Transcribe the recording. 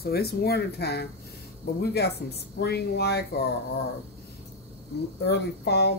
So it's winter time, but we've got some spring-like or early fall.